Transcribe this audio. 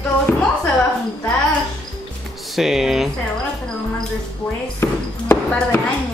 Todos no se va a juntar. Sí. No sé ahora, pero más después, un par de años.